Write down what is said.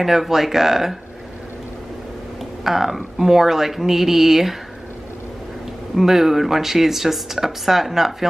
Of like a more like needy mood when she's just upset and not feeling.